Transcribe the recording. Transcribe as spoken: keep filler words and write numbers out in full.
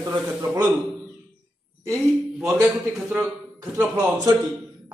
କ୍ଷେତ୍ରଫଳରୁ ଏଇ ବର୍ଗାକୃତି କ୍ଷେତ୍ର କ୍ଷେତ୍ରଫଳ ଅଂଶଟି।